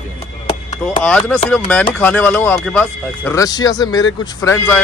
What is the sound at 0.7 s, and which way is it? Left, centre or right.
Speech, centre.